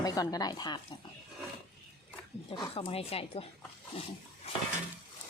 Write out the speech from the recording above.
ไปก่อนก็ได้ถาด จะก็เข้ามาใกล้ๆตัว